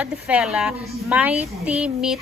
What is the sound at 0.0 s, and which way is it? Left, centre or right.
A woman's voice, centre.